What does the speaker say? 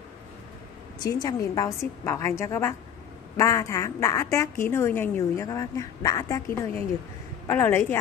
900.000 bao ship, bảo hành cho các bác 3 tháng, đã test kín hơi nhanh nhừ nha các bác nhá, đã test kín hơi nhanh nhừ. Bác nào lấy thì.